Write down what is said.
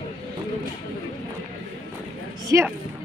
Siap.